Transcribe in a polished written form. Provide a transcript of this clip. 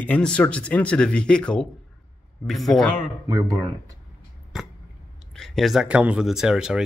Insert it into the vehicle before we burn it. Yes, that comes with the territory.